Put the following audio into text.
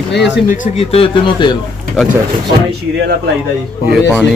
नहीं, ऐसे मिक्स किए हुए तीनों तेल। अच्छा। पानी शीरे वाला पिलाई दा जी। ये पानी।